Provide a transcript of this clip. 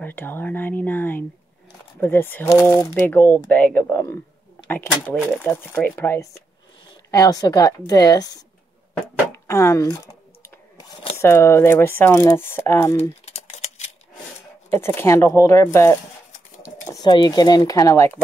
For $1.99 for this whole big old bag of them. I can't believe it. That's a great price. I also got this. So they were selling this. It's a candle holder, but so you get in kind of like